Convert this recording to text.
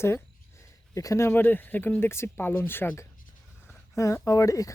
এখানে আবার এখন দেখছি পালং শাক। হ্যাঁ, আবার।